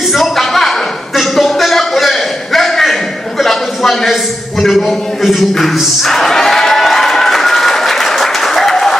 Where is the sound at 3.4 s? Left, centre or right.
Centre.